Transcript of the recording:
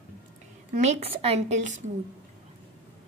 Mix until smooth.